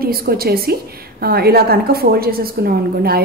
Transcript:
తీసుకొచ్చేసి ఇలా కనుక ఫోల్డ్ చేసేసుకున్నాం అనుకోండి.